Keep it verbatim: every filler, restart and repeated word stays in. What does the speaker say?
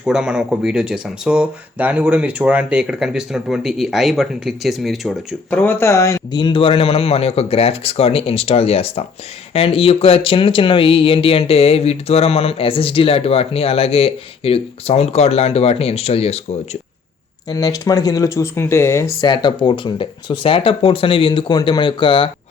కూడా మనం ఒక వీడియో చేసాం. సో దాన్ని కూడా మీరు చూడాలంటే ఇక్కడ కనిపిస్తున్నటువంటి ఈ I button click చేసి మీరు చూడొచ్చు. తర్వాత దీని ద్వారానే మనం మన యొక్క గ్రాఫిక్స్ కార్డ్ని ఇన్స్టాల్ చేస్తాం. అండ్ ఈ యొక్క చిన్న చిన్నవి ఏంటి అంటే వీటి ద్వారా మనం ఎస్ఎస్డి లాంటి వాటిని, అలాగే సౌండ్ కార్డ్ లాంటి వాటిని ఇన్స్టాల్ చేసుకోవచ్చు. అండ్ నెక్స్ట్ మనకి ఇందులో చూసుకుంటే శాటా పోర్ట్స్ ఉంటాయి. సో శాటా పోర్ట్స్ అనేవి ఎందుకు అంటే మన యొక్క